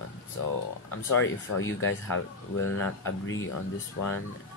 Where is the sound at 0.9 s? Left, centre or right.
Left.